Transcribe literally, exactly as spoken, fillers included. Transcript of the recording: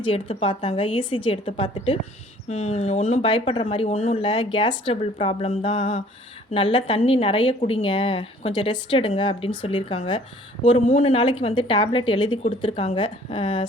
எடுத்து பார்த்தாங்க. இசிஜி எடுத்து பார்த்துட்டு ஒன்றும் பயப்படுற மாதிரி ஒன்றும் இல்லை, gas trouble problem தான், நல்லா தண்ணி நிறைய குடிங்க, கொஞ்சம் ரெஸ்ட் எடுங்க அப்படின்னு சொல்லியிருக்காங்க. ஒரு மூணு நாளைக்கு வந்து டேப்லெட் எழுதி கொடுத்துருக்காங்க.